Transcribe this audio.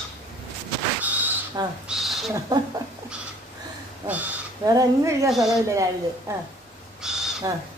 ആ ആ, വേറെ എങ്ങും ഇരിക്കാൻ സ്ഥലമില്ല രാവിലെ. ആ ആ.